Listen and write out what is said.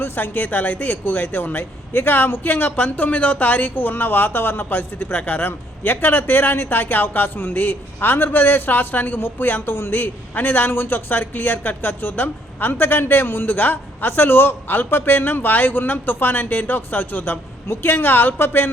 సంకేతాలు అయితే ఎక్కువగా అయితే ఉన్నాయి. ఇక ముఖ్యంగా 19వ తారీఖు ఉన్న వాతావరణ పరిస్థితి ప్రకారం ఎక్కడ తీరాన్ని తాకే అవకాశం ఉంది, ఆంధ్రప్రదేశ్ రాష్ట్రానికి ముప్పు ఎంత ఉంది అనే దాని గురించి ఒకసారి క్లియర్ కట్గా చూద్దాం. అంతకంటే ముందుగా అసలు అల్పపీడనం, వాయుగుండం, తుఫాన్ అంటే ఏంటో ఒకసారి చూద్దాం. ముఖ్యంగా అల్పపీడనం.